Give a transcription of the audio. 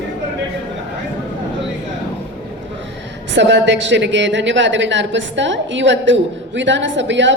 ಸಭಾಧ್ಯಕ್ಷರಿಗೆ ಧನ್ಯವಾದಗಳನ್ನ ಅರ್ಪಿಸ್ತಾ ಈ ಒಂದು ವಿಧಾನಸಭೆಯ.